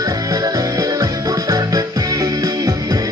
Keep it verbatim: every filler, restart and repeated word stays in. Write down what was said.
Putar ke kiri.